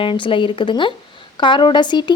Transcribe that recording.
இருக்குதுங்க. காரோட சீட்டிங்.